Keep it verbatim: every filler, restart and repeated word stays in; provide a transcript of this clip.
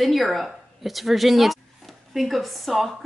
In Europe. It's Virginia. Think of soccer.